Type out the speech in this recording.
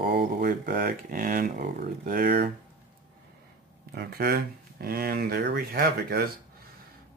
All the way back in over there. Okay, and there we have it, guys.